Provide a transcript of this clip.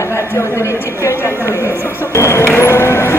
발주원들이 집결 장소에 속속.